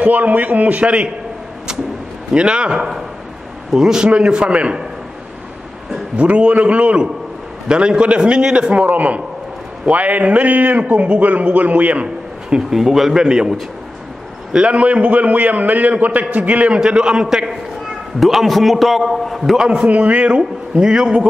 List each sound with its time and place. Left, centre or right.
0.0 s a man's voice: right
2.3 s a man's voice: centre
6.1 s a man's voice: right
8.8 s a man's voice: right; by 17.5 s centre
18.2 s a man's voice: centre
19.7 s a man's voice: right